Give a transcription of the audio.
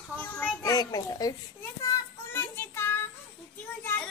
एक मिनट आयुष। देखो आपको मैं दिखाती हूँ।